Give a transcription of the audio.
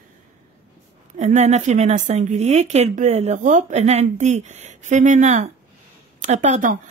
عندنا هنا féminin singulier, quelle belle robe. هنا عندي féminin, pardon.